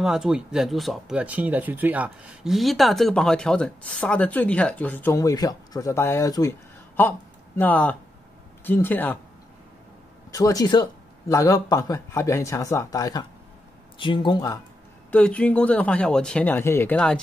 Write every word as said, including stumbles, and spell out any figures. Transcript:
万注意，忍住手，不要轻易的去追啊！一旦这个板块调整，杀的最厉害的就是中位票，所以说大家要注意。好，那今天啊，除了汽车，哪个板块还表现强势啊？大家看，军工啊，对军工这个方向，我前两天也跟大家。